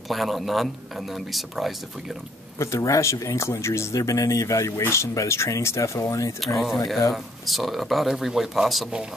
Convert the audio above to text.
Plan on none and then be surprised if we get them. With the rash of ankle injuries, has there been any evaluation by his training staff at all, or anything like that? So about every way possible.